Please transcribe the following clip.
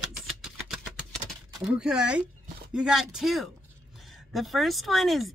Okay, you got two. The first one is